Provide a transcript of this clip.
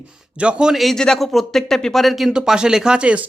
যখন এই যে দেখো প্রত্যেকটা পেপারের কিন্তু পাশে লেখা আছে।